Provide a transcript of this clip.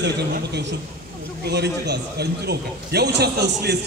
Чтобы была ориентировка. Я участвовал в следствии.